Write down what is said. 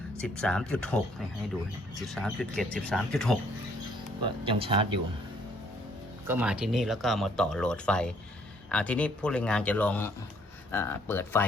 13.6นี่ให้ดู 13.7 13.6 ก็ยังชาร์จอยู่ ก็มาที่นี่แล้วก็มาต่อโหลดไฟ ทีนี้ผู้รายงานจะลอง เปิดไฟ